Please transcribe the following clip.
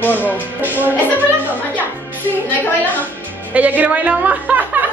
Polvo. Esa fue la toma ya. Sí. No hay que bailar más. Ella quiere bailar más.